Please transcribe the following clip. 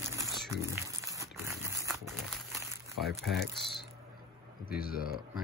2, 3, 4, 5 packs. These are.